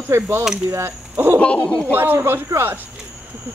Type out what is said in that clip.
Military ball and do that. Oh, watch your crotch.